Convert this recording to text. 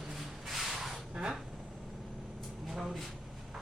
Ah. Moo raw de.